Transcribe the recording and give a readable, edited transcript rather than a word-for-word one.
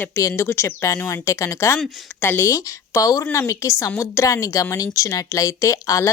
చెప్పి ఎందుకు చెప్పాను అంటే కనుక తల్లి, పౌర్ణమికి సముద్రాన్ని గమనించినట్లయితే.